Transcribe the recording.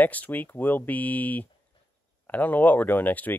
Next week will be, I don't know what we're doing next week.